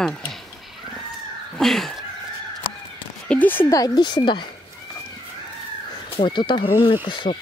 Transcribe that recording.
Иди сюда, иди сюда. Ой, тут огромный кусок.